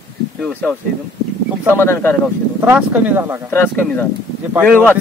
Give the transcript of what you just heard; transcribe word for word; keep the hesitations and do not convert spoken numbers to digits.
व्यवस्थित औषध एकदम समाधानकारक औषध होतं. त्रास कमी झाला का? त्रास कमी झाला, जे वेळ वाच.